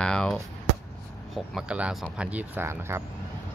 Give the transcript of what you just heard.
6 มกราคม 2023 นะครับ